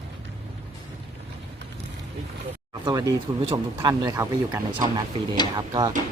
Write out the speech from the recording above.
ครับสวัสดีคุณผู้ชมทุกท่านด้วยครับก็อยู่กันในช่องนัดฟรีเดย์นะครับก็